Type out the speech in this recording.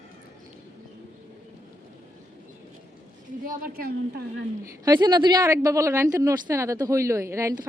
এটা আবার কেমন টাকা? হয়েছে না, তুমি আরেকবার বলো। রাইন তো নড়ছে না, তা তো হইলই। রাইন তো।